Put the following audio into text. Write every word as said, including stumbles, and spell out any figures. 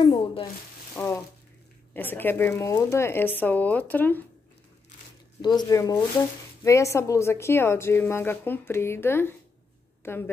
Bermuda, ó. Essa aqui é a bermuda, essa outra. Duas bermudas. Veio essa blusa aqui, ó, de manga comprida também.